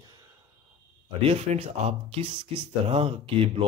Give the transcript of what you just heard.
dear friends, आप किस किस तरह के ब्लॉग